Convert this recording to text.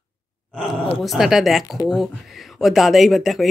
অবস্থাটা দেখো। ও দাদা এইবার দেখো।